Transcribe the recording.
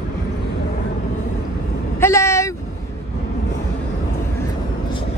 Hello.